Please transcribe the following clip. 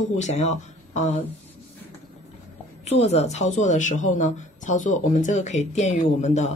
户想要坐着操作的时候呢，操作我们这个可以便于我们的。